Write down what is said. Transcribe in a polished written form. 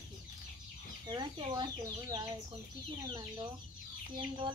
Pero es que voy a entender, con Chiqui me mandó $100.